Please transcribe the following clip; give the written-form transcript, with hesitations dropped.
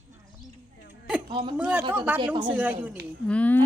เมื่อต้องบัตรลุงเสืออยู่นี่ อืม